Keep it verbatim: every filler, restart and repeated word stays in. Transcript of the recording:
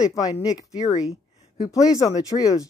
They find Nick Fury, who plays on the trio's.